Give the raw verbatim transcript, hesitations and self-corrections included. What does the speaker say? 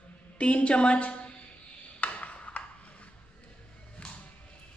तीन चम्मच।